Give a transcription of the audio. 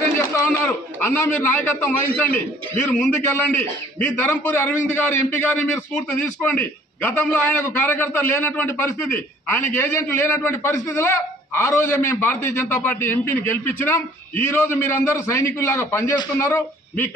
చెప్తా ఉన్నారు, అన్న మీరు నాయకత్వం వహించండి, మీరు ముందుకెళ్ళండి, మీ ధర్మపురి అరవింద్ గారు ఎంపీ గారిని మీరు స్ఫూర్తి తీసుకోండి. గతంలో ఆయనకు కార్యకర్తలు లేనటువంటి పరిస్థితి, ఆయనకు ఏజెంట్లు లేనటువంటి పరిస్థితిలో ఆ రోజే మేము భారతీయ జనతా పార్టీ ఎంపీని గెలిపించినాం. ఈ రోజు మీరందరూ సైనికుల్లాగా పనిచేస్తున్నారు. మీ